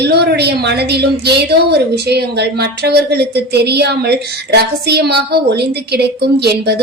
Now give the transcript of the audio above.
எல்லோருடைய மனதிலும் ஏதோ ஒரு விஷயங்கள் மற்றவர்களுக்கு தெரியாமல் ரகசியமாக ஒளிந்து கிடக்கும் என்பது.